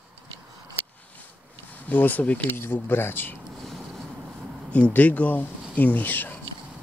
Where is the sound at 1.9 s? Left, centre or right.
Left.